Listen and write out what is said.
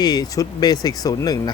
ชุด Basic 01 นะ